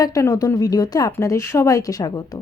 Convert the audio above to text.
একটা নতুন ভিডিওতে আপনাদের সবাইকে স্বাগত।